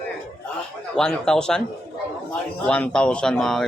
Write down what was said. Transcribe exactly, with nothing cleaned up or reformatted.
one thousand? one thousand mga.